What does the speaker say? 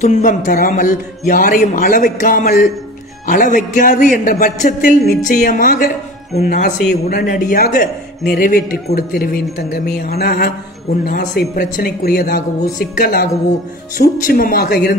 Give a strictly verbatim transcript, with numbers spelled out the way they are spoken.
துன்பம் தராமல் யாரையும் அளவைக்காமல் அளவைக்காது என்ற பட்சத்தில் நிச்சயமாக உன் ஆசையை உடனடியாக நிறைவேற்றி கொடுத்திருவேன் தங்கமே. ஆனா உன் ஆசை பிரச்சனைக்குரியதாகவோ சிக்கலாகவோ சூட்சுமமாக இருந்து